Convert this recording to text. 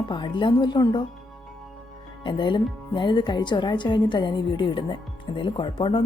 പാടില്ല എന്ന് വല്ലതും ഉണ്ടോ? എന്തായാലും ഞാനിത് കഴിച്ച് ഒരാഴ്ച കഴിഞ്ഞിട്ടാണ് ഞാൻ ഈ വീഡിയോ ഇടുന്നത്. എന്തായാലും കുഴപ്പമുണ്ടോ?